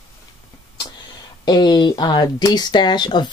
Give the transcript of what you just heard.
A destash of